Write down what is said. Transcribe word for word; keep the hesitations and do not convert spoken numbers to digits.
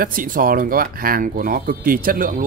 Rất xịn sò luôn các bạn, hàng của nó cực kỳ chất lượng luôn.